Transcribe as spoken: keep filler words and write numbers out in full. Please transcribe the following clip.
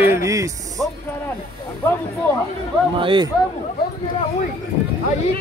Feliz. Vamos, caralho. Vamos, porra. Vamos, Vamos aí. Vamos, vamos, que era ruim. Aí.